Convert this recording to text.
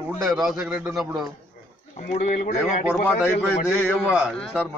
ఉండే రాజశేఖర రెడ్డి ఉన్నప్పుడు 3,000 కూడా ఏమో పొరపాటు అయిపోయింది. ఏమో ఈసారి.